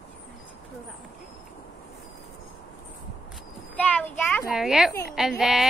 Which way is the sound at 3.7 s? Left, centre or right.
Centre.